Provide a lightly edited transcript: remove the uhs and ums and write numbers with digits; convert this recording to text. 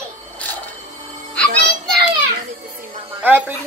Happy New Year! Happy.